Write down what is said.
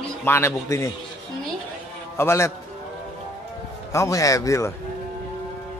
Mana buktinya? Ini. Coba lihat. Kamu punya FB loh.